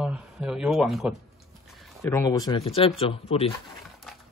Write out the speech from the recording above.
요 암컷 이런 거 보시면 이렇게 짧죠, 뿔이.